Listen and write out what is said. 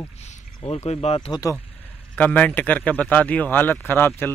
और कोई बात हो तो कमेंट करके बता दियो। हालत ख़राब चल।